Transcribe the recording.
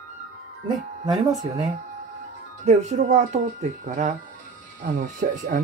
ね、なりますよね。で、後ろ側通っていくから、